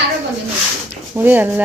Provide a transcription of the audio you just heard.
ওরে আল্লাহ।